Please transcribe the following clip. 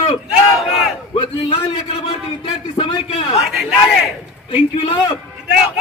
వర్ధిల్లాలి అఖిల భారత విద్యార్థి సమాఖ్య. ఇంక్విలాబ్.